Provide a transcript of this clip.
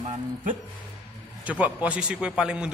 Bet. Coba posisi kowe paling mundur.